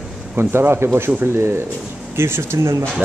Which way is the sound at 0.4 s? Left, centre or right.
Right.